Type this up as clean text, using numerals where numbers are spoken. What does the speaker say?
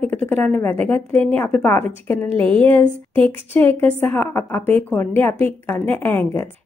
එකතු කරන්න වැදගත් වෙන්නේ අපි පාවිච්චි කරන ලේයර්ස්, ටෙක්ස්චර් එක සහ අපේ කොණ්ඩේ අපි ගන්න ඇන්ගල්ස්.